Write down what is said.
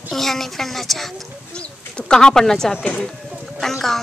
यहाँ नहीं पढ़ना चाहता। तो कहाँ पढ़ना चाहते हैं? अपन गाँव।